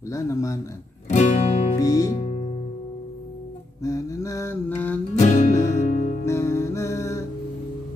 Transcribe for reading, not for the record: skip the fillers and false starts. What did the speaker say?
Wala naman. B. Na na na na na na na na.